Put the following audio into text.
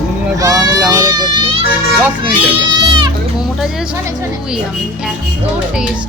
বাবা মিলে আমাদের করছে 10 মিনিট। মোমোটা জাস্ট খুবই এত টেস্ট।